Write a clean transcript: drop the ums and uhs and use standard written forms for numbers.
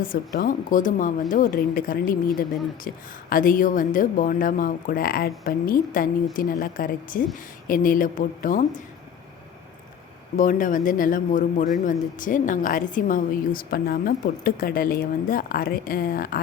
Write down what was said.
சுட்டோம். கோதுமை மாவு வந்து ஒரு 2 கரண்டி மீதம் இருந்துச்சு. அதையும் வந்து போண்டா மாவு கூட ஆட் பண்ணி தண்ணி ஊற்றி நல்லா கரைச்சி எண்ணெயில் போட்டோம். போண்டா வந்து நல்லா மொறு மொறுன்னு வந்துச்சு. நாங்கள் அரிசி மாவு யூஸ் பண்ணாமல் பொட்டுக்கடலையை வந்து.